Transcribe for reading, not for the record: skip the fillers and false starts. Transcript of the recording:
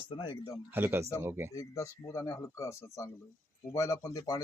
असतं ना एकदम. हलकं असतं, ओके. एकदा स्मूथ आणि हलकं असतं चांगलं. उभायला पण ते पाणी.